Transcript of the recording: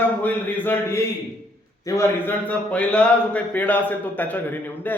होईल, रिझल्ट येईल, तेव्हा रिझल्टचा पहिला जो काही पेढा असेल तो त्याच्या घरी नेऊन द्या.